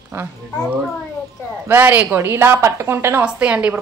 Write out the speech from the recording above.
Very good. ఇలా పట్టుకుంటేనే వస్తాయండి. ఇప్పుడు.